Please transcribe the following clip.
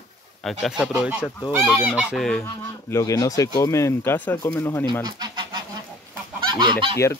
Acá se aprovecha todo lo que no se come en casa, comen los animales. Y el estiércol.